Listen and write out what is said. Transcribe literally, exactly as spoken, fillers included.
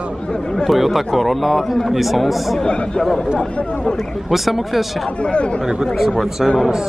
تويوتا كورولا essence. واش سموك فيها الشيخ؟ أنا قلت لك سبعة وتسعين ونص.